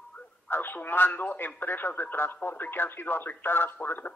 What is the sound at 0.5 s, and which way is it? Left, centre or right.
Speech, left.